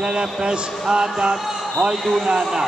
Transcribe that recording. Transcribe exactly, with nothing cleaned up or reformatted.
Cserepes Ádám Hajdúnánál.